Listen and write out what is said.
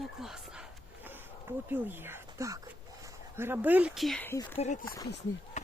Класно. Попіл є. Так, грабельки і вперед із пісні.